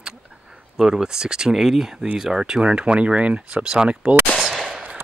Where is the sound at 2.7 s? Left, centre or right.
Right.